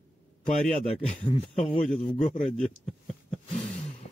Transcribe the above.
Порядок наводит в городе.